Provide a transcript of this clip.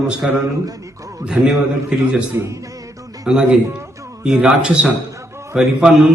నమస్కారాలు, ధన్యవాదాలు తెలియజేస్తున్నాను. అలాగే ఈ రాక్షస పరిపాలనను.